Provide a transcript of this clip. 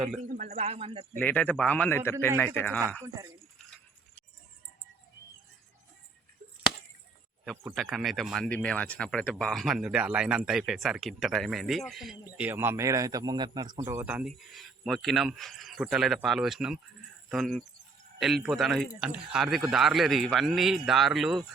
ఇంకా మళ్ళీ బాగా మంది వస్తారు. లేట్ అయితే బాగా మంది అవుతారు, 10 అయితే. తక్కువ ఉంటారు కానీ. ఇక పుట్టకన్నా అయితే మంది మేము వచ్చినప్పుడు అయితే బాగా మంది ఉండే. ఆ లైన్ అంతా అయిపోయేసరికి ఇంత టైం అయింది. ఇక మా మేడం అయితే ముంగట నడుచుకుంటూ పోతుంది. మొక్కినాం, పుట్టలు అయితే పాలు పోసినాం, వెళ్ళిపోతాను. అంటే ఆర్థిక దారి లేదు, ఇవన్నీ దారులు.